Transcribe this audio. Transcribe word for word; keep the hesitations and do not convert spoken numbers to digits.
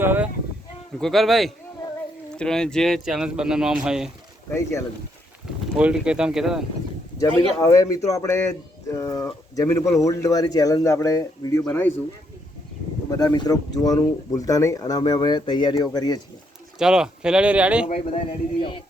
હવે ગોકરભાઈ, મિત્રો, જે ચેલેન્જ બનાવવાનું આમ હોય. કઈ ચેલેન્જ? હોલ્ડ કે તમે કહેતા હતા ને. જમીન. હવે મિત્રો, આપણે અ, જમીન ઉપર હોલ્ડ વાળી ચેલેન્જ આપણે વિડીયો બનાવીશું, તો બધા મિત્રો જોવાનું ભૂલતા નહીં અને અમે હવે તૈયારીઓ કરીએ છીએ. ચાલો ખેલાડીઓ, રેડી? ભાઈ, બધા રેડી થઈ જાઓ.